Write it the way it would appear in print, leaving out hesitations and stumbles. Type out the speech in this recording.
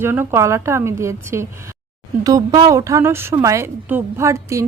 জন্য কলাটা আমি দিয়েছি। দুব্বা ওঠানোর সময় দুব্বার 3